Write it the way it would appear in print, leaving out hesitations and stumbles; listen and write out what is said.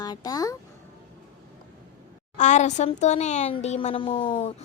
ఆ రసంతోనే అండి మనము.